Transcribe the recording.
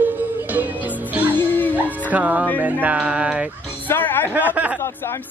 Come at night. Sorry, I love this song, so I'm